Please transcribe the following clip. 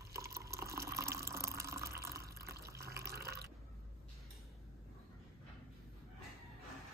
(no speech)